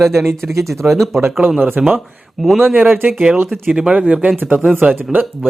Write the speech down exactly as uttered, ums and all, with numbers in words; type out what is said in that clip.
അണിയിച്ചൊരുക്കിയ ചിത്രമായിരുന്നു പടക്കളം എന്ന സിനിമ. മൂന്നാം ഞായറാഴ്ച കേരളത്തിൽ ചിരിമഴ തീർക്കാൻ ചിത്രത്തിന് സാധിച്ചിട്ടുണ്ട്.